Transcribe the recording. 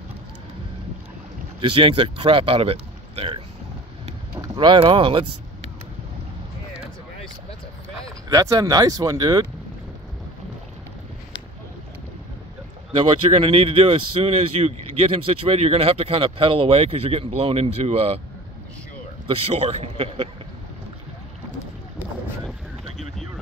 Just yank the crap out of it. There. Right on. Let's. Yeah, that's a nice, that's a fatty. That's a nice one, dude. Now what you're going to need to do as soon as you get him situated, you're going to have to kind of pedal away because you're getting blown into the shore.